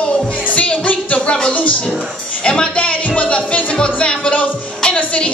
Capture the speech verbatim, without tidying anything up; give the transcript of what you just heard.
See, it reeked of revolution. And my daddy was a physical example of those inner city.